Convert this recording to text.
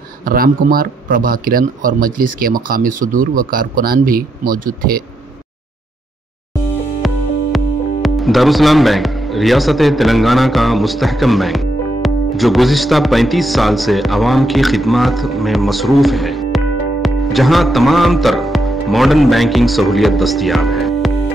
राम कुमार, प्रभा किरण और मजलिस के मकामी सुदूर व कारकुनान भी मौजूद थे। दारुसलाम बैंक रियासत तेलंगाना का मुस्तहकम बैंक, जो गुज़िश्ता 35 साल से अवाम की खिदमत में मसरूफ़ है, जहां तमाम तर मॉडर्न बैंकिंग सहूलियत दस्तयाब है।